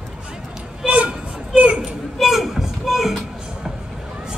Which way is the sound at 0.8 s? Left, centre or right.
Right.